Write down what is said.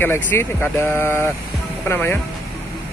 Seleksi, kada apa namanya?